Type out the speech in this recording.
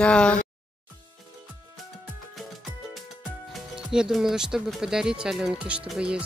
Да. Я думала, чтобы подарить Аленке, чтобы ей